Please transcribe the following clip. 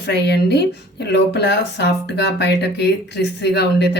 Fry అండి. లోపల సాఫ్ట్గా బయటకి క్రిస్పీగా ఉండే.